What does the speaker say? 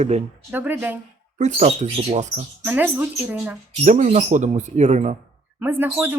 День. Добрий день. Представтесь, будь ласка. Мене звуть Ірина. Де ми знаходимось, Ірина? Ми знаходимося.